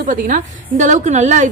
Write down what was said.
பாத்தீங்கன்னா இந்த அளவுக்கு நல்லா.